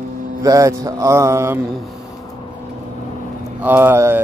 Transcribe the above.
that